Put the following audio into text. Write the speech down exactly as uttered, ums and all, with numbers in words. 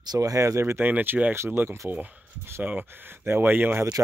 So it has everything that you're actually looking for. So that way you don't have to try.